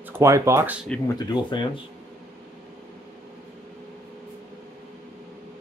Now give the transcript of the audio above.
It's a quiet box, even with the dual fans.